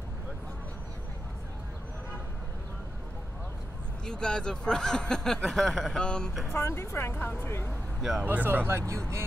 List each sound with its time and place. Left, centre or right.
4.0 s speech: centre
6.6 s speech: left
8.0 s speech: centre
8.3 s speech: right